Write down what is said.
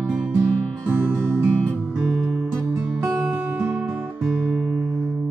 (no speech)